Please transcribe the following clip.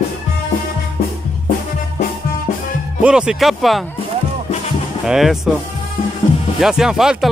Puro Cicapa. Eso. Ya hacían falta.